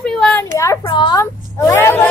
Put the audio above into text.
Everyone, we are from 11.